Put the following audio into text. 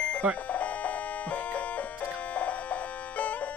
Alright. Okay, good. Let's go.